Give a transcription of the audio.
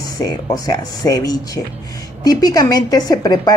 O sea, ceviche. Típicamente se prepara.